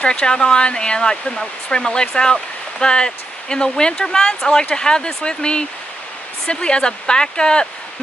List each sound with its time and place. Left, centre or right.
0.0 s speech: left